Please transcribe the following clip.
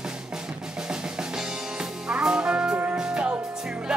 对到树。